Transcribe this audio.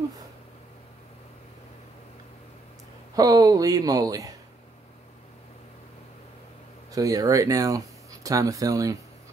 Holy moly. So yeah, right now, time of filming,